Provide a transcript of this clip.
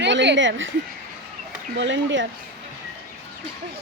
Volunteer, volunteer.